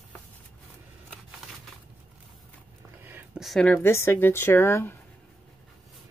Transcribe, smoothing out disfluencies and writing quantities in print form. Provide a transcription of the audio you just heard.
The center of this signature.